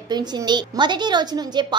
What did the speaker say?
మెప్పించింది. మొదటి రోజు నుంచే.